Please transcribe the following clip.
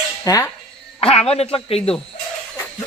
હે, આવે ને એટલે કહી દઉં.